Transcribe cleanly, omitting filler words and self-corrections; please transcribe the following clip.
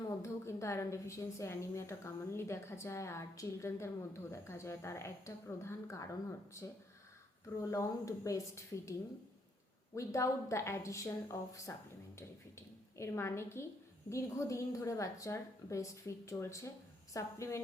মধ্যেও কিন্তু iron deficiency অ্যানিমিয়াটা commonly দেখা যায়, আর চিলড্রেনদের মধ্যেও দেখা যায়। তার একটা প্রধান কারণ হচ্ছে prolonged breast feeding without the addition of supplementary feeding. এর মানে কি? দীর্ঘদিন ধরে বাচ্চার ব্রেস্ট ফিড চলছে, সাপ্লিমেন্ট।